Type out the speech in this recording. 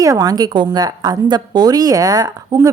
வாங்கிக்கோங்க. அந்த பொரியை உங்கள்